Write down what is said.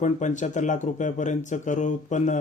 75 लाख रुपयापर्यंतचं कर उत्पन्न.